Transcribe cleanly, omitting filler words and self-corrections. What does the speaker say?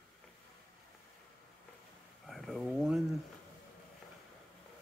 501.